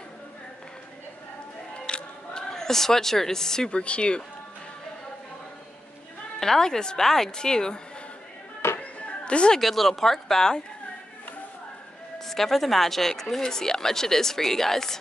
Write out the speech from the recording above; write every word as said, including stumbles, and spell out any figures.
The sweatshirt is super cute. And I like this bag too. This is a good little park bag. Discover the magic. Let me see how much it is for you guys.